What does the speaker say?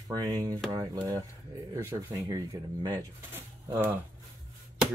Springs, right, left. There's everything here you can imagine.